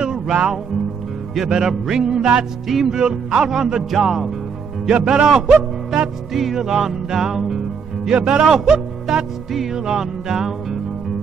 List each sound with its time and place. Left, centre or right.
0.0 s music: centre
4.8 s speech: centre
6.3 s music: centre
8.2 s speech: right
8.5 s music: centre
9.1 s music: centre
9.8 s music: centre